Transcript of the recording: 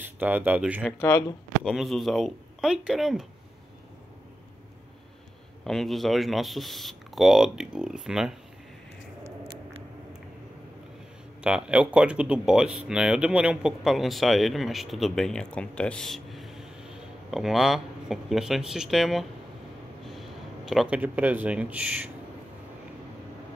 Está dado os recado. Vamos usar o... Ai, caramba! Vamos usar os nossos códigos, né? Tá, é o código do boss, né? Eu demorei um pouco para lançar ele, mas tudo bem, acontece. Vamos lá, configurações do sistema, troca de presente.